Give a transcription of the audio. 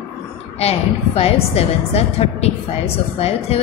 And 5 sevens are 35. So 5.